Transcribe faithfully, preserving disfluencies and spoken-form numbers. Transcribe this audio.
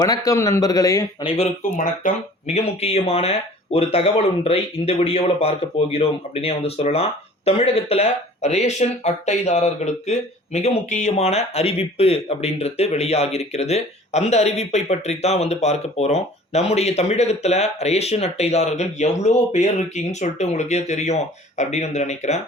வணக்கம் நண்பர்களே, அனைவருக்கும் வணக்கம். மிக முக்கியமான ஒரு தகவல் ஒன்றை இந்த வீடியோவில் பார்க்க போகிறோம் அப்படின்னே வந்து சொல்லலாம். தமிழகத்துல ரேஷன் அட்டைதாரர்களுக்கு மிக முக்கியமான அறிவிப்பு அப்படின்றது வெளியாகி இருக்கிறது. அந்த அறிவிப்பை பற்றி தான் வந்து பார்க்க போறோம். நம்முடைய தமிழகத்துல ரேஷன் அட்டைதாரர்கள் எவ்வளோ பேர் இருக்கீங்கன்னு சொல்லிட்டு உங்களுக்கே தெரியும் அப்படின்னு வந்து நினைக்கிறேன்.